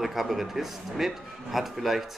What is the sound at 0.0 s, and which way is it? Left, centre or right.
Speech, centre.